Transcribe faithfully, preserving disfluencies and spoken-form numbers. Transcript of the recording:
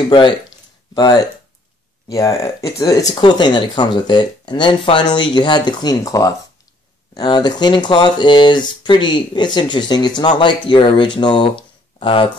Bright, but yeah, it's a, it's a cool thing that it comes with it. And then finally, you had the cleaning cloth. Uh, the cleaning cloth is pretty, it's interesting. It's not like your original uh,